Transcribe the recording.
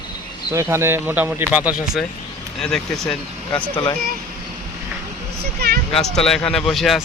তো এখানে মোটামুটি বাতাস আছে, দেখতেছেন গাছতলায় এখানে বসে।